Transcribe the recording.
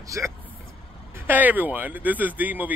Hey everyone, this is D Movie.